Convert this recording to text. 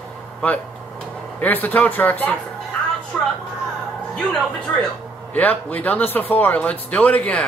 But here's the tow truck. That's our truck. You know the drill. Yep, we've done this before. Let's do it again.